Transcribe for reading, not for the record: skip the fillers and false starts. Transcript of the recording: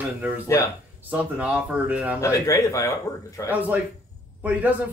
And there was like something offered, and I'm like, That'd be great if I were to try. I was like, but he doesn't.